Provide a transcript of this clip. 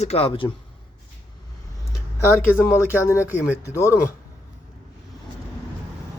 Abicim. Herkesin malı kendine kıymetli. Doğru mu?